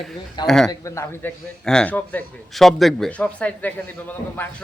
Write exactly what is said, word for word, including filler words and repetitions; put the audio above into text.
দেখবে, কালার দেখবে, নাভি দেখবে, হ্যাঁ। সব দেখবে, সব দেখবে। সব সাইড দেখে নিবে। মনে করো মাংস।